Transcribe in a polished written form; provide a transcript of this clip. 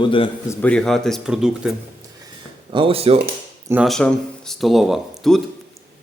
Буде зберігатись продукти. А ось наша столова. Тут.